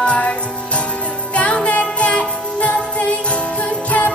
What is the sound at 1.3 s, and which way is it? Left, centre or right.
Jingle bell, left.